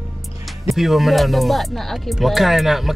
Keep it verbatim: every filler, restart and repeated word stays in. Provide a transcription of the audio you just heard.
People, I don't know. But not occupy. I kinda, I